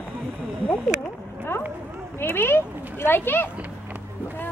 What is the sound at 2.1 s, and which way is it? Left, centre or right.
Speech, left.